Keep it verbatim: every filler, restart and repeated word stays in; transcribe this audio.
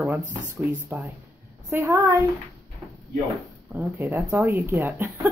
Wants to squeeze by. Say hi. Yo. Okay, that's all you get.